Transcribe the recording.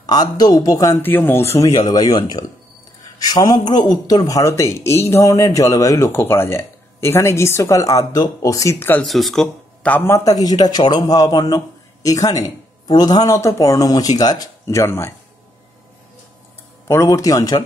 আর্দ্র উপক্রান্তীয় মৌসুমী জলবায়ু অঞ্চল। সমগ্র উত্তর ভারতেই এই ধরনের জলবায়ু লক্ষ্য করা যায়। এখানে গ্রীষ্মকাল আর্দ্র ও শীতকাল শুষ্ক, তাপমাত্রা কিছুটা চরম ভাবাপন্ন। এখানে প্রধানত পর্ণমোচী গাছ জন্মায়। পরবর্তী অঞ্চল।